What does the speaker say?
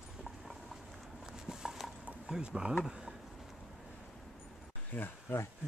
There's Bob. Yeah, all right.